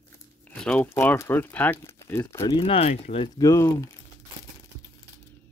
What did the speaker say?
So far, first pack is pretty nice. Let's go.